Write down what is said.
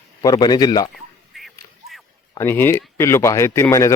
परभणी जिल्हा. आणि ही पिल्लू पहा, हे 3 महिन्याचं.